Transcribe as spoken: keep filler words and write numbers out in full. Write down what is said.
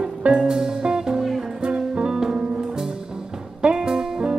(no speech)